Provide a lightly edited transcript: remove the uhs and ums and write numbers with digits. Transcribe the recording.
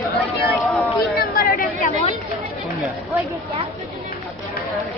3 নম্বর ওটা কেমন? ওই যেটা।